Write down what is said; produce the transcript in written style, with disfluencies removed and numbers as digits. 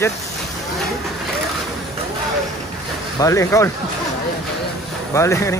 Balik kau. Balik ni.